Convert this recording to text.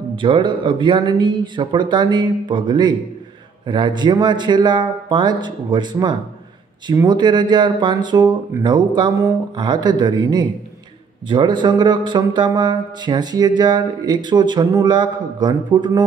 જળ અભિયાનની સફળતાને પગલે રાજ્યમાં છેલ્લા 5 વર્ષમાં 74,509 કામો હાથ ધરીને જળ સંગ્રહ ક્ષમતામાં 86,196 લાખ ઘનફૂટનો.